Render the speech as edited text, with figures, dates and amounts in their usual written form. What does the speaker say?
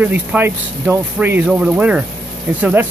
These pipes don't freeze over the winter. And so that's